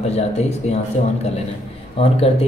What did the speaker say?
पर जाते ही इसको यहाँ से ऑन कर लेना है। ऑन करते।